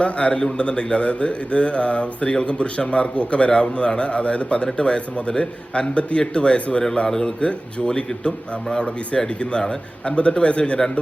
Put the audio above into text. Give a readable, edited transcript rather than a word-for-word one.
ആരെങ്കിലും ഉണ്ടെന്നുണ്ടെങ്കിൽ, അതായത് ഇത് സ്ത്രീകൾക്കും പുരുഷന്മാർക്കും ഒക്കെ വരാവുന്നതാണ്. അതായത് 18 വയസ്സ് മുതൽ 58 വയസ്സ് വരെയുള്ള ആളുകൾക്ക് ജോലി കിട്ടും. നമ്മളവിടെ വിസ അടിക്കുന്നതാണ്. 58 വയസ്സ് കഴിഞ്ഞാൽ 2